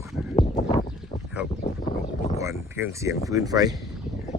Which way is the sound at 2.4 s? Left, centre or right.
Centre.